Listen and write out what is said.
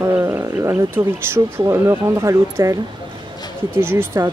Un autorickshaw pour me rendre à l'hôtel, qui était juste à